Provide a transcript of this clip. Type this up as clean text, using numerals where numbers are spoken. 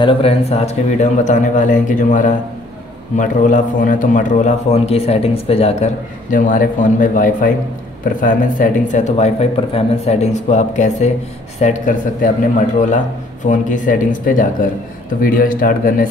Hello friends, आज के video में बताने वाले हैं कि जो हमारा मोटोरोला फ़ोन है तो मोटोरोला फ़ोन की सेटिंग्स पे जाकर जो हमारे फ़ोन में wifi performance settings है तो wifi performance settings को आप कैसे सेट कर सकते हैं अपने मोटोरोला फ़ोन की सेटिंग्स पे जाकर। तो वीडियो स्टार्ट करने।